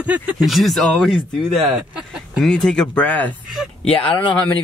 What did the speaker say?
You just always do that. You need to take a breath. Yeah, I don't know how many of